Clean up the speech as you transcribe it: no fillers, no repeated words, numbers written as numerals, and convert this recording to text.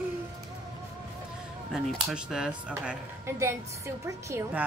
Then you push this, okay. And then super cute.